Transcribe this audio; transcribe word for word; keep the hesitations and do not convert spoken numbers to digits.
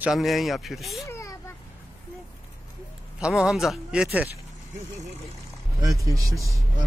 Canlı yayın yapıyoruz. Tamam Hamza, yeter. Evet gençler.